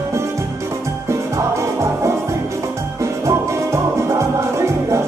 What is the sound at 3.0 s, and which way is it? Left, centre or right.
Music, right.